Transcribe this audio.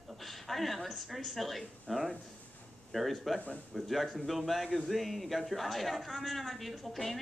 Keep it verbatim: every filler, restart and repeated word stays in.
I know, it's very silly. All right. Carrie Speckman with Jacksonville Magazine. You got your eye Aren't you going to out. comment on my beautiful painting?